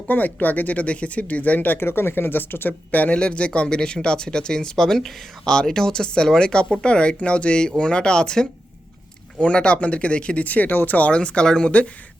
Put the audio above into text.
একটু আগে যেটা দেখেছি ডিজাইনটা একই রকম, এখানে জাস্ট হচ্ছে প্যানেলের যে কম্বিনেশনটা আছে এটা চেঞ্জ পাবেন। আর এটা হচ্ছে সালোয়ারের কাপড়টা। রাইট now যে এই ওড়নাটা আছে, ওড়নাটা আপনাদেরকে দেখিয়ে দিচ্ছি। এটা হচ্ছে অরেঞ্জ কালারের মধ্যে।